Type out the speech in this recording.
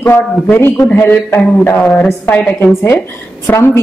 Got very good help and respite, I can say, from